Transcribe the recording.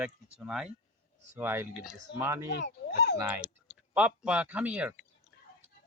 কিছু নাই। So I will give this money at night. Papa, come here.